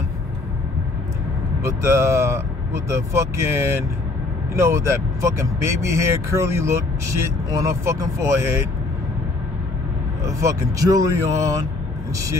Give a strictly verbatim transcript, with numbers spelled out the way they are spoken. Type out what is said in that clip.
With the, with the fucking, you know, with that fucking baby hair curly look shit on her fucking forehead, uh, fucking jewelry on and shit.